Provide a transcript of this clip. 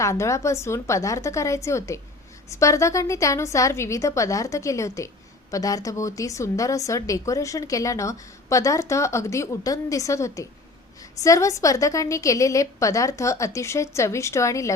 तांदळापासून पदार्थ करायचे होते. स्पर्धकांनी त्यानुसार विविध पदार्थ केले होते. पदार्थभोवती सुंदर असं डेकोरेशन केल्यानं पदार्थ अगदी उठून दिसत होते. सर्व स्पर्धकांनी केलेले पदार्थ अतिशय चविष्ट आणि.